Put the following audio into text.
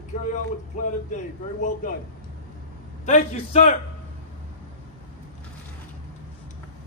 Carry on with the plan of the day. Very well done. Thank you, sir.